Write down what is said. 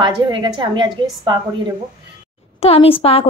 বাজে হয়ে গেছে, আমি আজকে স্পা করিয়ে নেবো। তো আমি স্পা।